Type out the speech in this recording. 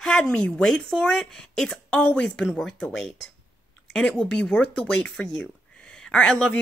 Had me wait for it. It's always been worth the wait. And it will be worth the wait for you. All right, I love you.